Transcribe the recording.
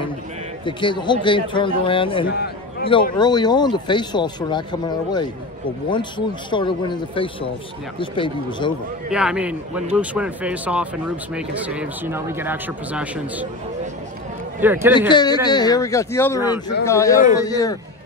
The whole game turned around, and you know, early on the face-offs were not coming our way. But once Luke started winning the face-offs, this baby was over. Yeah, I mean, when Luke's winning face-off and Rube's making saves, you know, we get extra possessions. Here, get in here. Get in here. We got the other injured guy out for the year.